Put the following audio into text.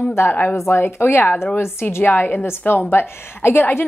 That I was like, oh yeah, there was CGI in this film. But again, I didn't